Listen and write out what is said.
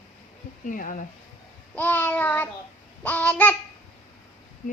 เนี่ยอะไร แครอทแครอท